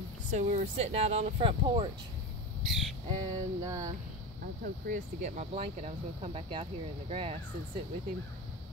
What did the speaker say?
So we were sitting out on the front porch, and I told Chris to get my blanket. I was going to come back out here in the grass and sit with him.